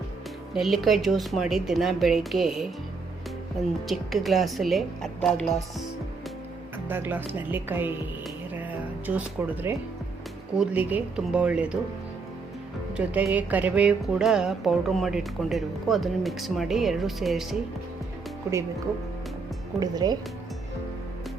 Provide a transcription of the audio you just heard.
ನೆಲ್ಲಿಕಾಯಿ ಜ್ಯೂಸ್ ಮಾಡಿ ದಿನ ಬೆಳಗ್ಗೆ ಒಂದು ಚಿಕ್ಕ ಗ್ಲಾಸಲ್ಲೇ ಅರ್ಧ ಗ್ಲಾಸ್ ನೆಲ್ಲಿಕಾಯಿ ಜ್ಯೂಸ್ ಕುಡಿದ್ರೆ ಕೂದಲಿಗೆ ತುಂಬ ಒಳ್ಳೆಯದು. ಜೊತೆಗೆ ಕರಿಬೇವು ಕೂಡ ಪೌಡ್ರು ಮಾಡಿ ಇಟ್ಕೊಂಡಿರಬೇಕು. ಅದನ್ನು ಮಿಕ್ಸ್ ಮಾಡಿ ಎರಡೂ ಸೇರಿಸಿ ಕುಡಿಬೇಕು. ಕುಡಿದ್ರೆ.